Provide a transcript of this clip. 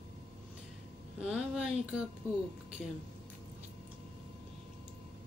А Ванька Пупкин.